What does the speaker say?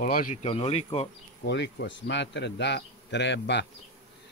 Položite onoliko koliko smatra da treba.